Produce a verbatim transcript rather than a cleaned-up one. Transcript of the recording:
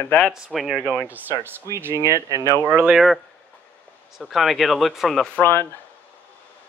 And that's when you're going to start squeegeeing it and no earlier. So kind of get a look from the front.